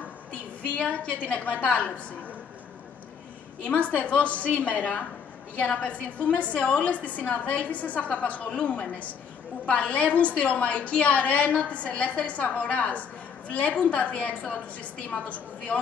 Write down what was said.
Τη βία και την εκμετάλλευση. Είμαστε εδώ σήμερα για να απευθυνθούμε σε όλες τις συναδέλφισσες αυταπασχολούμενες που παλεύουν στη ρωμαϊκή αρένα της ελεύθερης αγοράς, βλέπουν τα αδιέξοδα του συστήματος που βιώνουν.